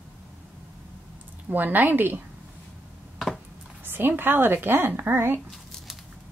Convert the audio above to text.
190. Same palette again. All right.